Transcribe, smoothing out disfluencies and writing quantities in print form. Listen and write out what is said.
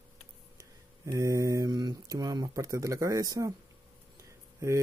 ¿Qué más? Más partes de la cabeza.